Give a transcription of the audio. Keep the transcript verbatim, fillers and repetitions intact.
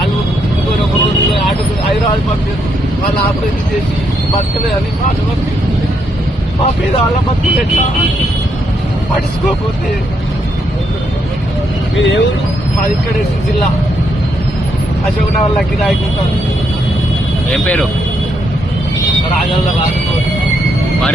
వాళ్ళు ఒక రోజు ఆటో హైదరాబాద్ పంపారు. వాళ్ళు ఆపరేషన్ చేసి బతకలే అని వాళ్ళు పంపారు. మా పేద వాళ్ళ బతుకులు ఎట్లా పట్టించుకోకపోతే. మీరు ఏ ఊరు? మాది ఇక్కడే, సిరిసిల్ల, అశోక్ నగర్ కిరాయికుంటాం. ఏం పేరు? రాజల్ల రాజు.